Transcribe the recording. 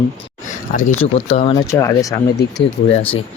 আর কিছু করতে হবে না, চ আগে সামনের দিক থেকে ঘুরে আসি।